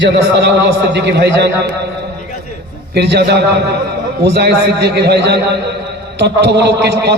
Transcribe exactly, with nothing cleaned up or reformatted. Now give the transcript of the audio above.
পীরজাদা সানাউল্লাহ সিদ্দিকী ভাইজান, পীরজাদা উজাই সিদ্দিকী ভাইজান তথ্যমূলক কিছু।